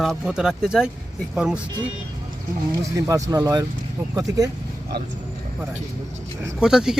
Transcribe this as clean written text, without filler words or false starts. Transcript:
অব্যাহত রাখতে চাই। এই কর্মসূচি মুসলিম পার্সোনাল লয়ের পক্ষ থেকে করা হয়। কোথা থেকে?